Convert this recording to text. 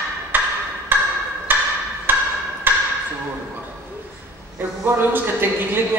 Så det godt. Jeg kunne godt ønske, at den gik lidt mere.